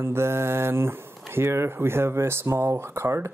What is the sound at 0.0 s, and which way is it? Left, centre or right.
Speech, right.